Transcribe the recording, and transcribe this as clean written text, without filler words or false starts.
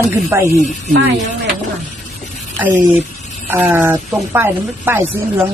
ขึ้นไปอีก ป้ายยังแม่นี่หว่า ไอ้ตรงป้ายนั้นมันป้ายสีเหลือง